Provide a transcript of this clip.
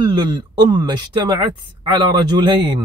الأمة اجتمعت على رجلين.